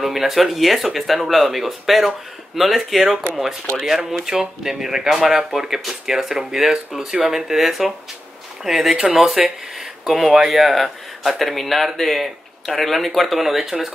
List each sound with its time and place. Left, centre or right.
0.0 s speech: centre